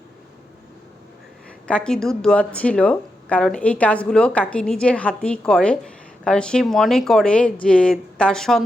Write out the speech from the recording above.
কাকি দুধ দোয়াচ্ছিল, কারণ এই কাজগুলো কাকি নিজের হাতেই করে, কারণ সে মনে করে যে তার।